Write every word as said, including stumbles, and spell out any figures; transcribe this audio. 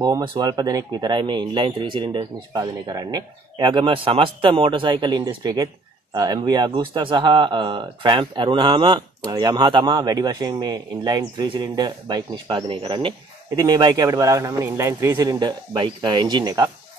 බොහොම ස්වල්ප දෙනෙක් විතරයි මේ inline three cylinder නිෂ්පාදනය කරන්නේ. ඒ වගේම සමස්ත motor cycle industry එකෙත් M V Agusta සහ Triumph ඇරුණාම Yamaha තමා වැඩි වශයෙන් මේ inline three cylinder bike නිෂ්පාදනය කරන්නේ. ඉතින් මේ බයික් එක අපිට බලා ගන්න හම්බෙන්නේ inline three cylinder bike engine එකක්.